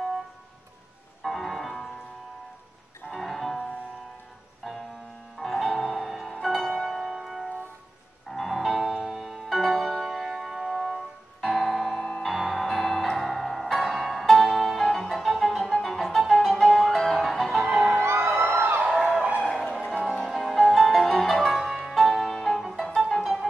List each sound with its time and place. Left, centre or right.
1.2 s music: centre
3.1 s music: centre
4.6 s music: centre
6.9 s music: centre
18.0 s music: right
20.2 s music: centre